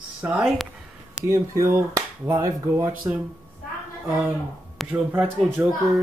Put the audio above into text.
Psych. Key and Peele live. Go watch them. Impractical Joker.